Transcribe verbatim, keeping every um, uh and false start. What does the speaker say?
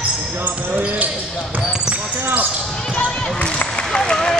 Good job, Elliot. Walk out.